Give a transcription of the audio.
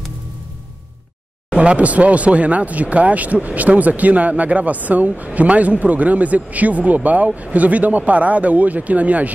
Olá pessoal, eu sou Renato de Castro, estamos aqui na gravação de mais um programa Executivo Global. Resolvi dar uma parada hoje aqui na minha agenda.